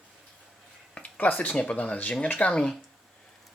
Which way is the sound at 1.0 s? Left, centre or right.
Left.